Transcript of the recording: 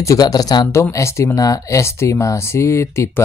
Juga tercantum estimasi tiba.